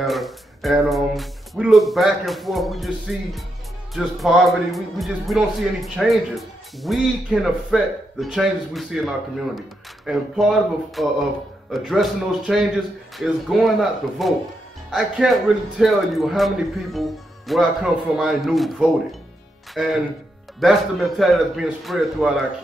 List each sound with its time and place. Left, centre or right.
0.0 s a man's voice: centre